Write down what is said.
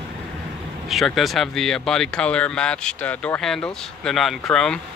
This truck does have the body color matched door handles. They're not in chrome.